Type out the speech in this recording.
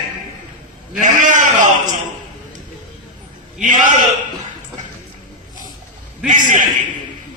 నిర్ణయాలు కావచ్చు. ఈనాడు బీసీలకి.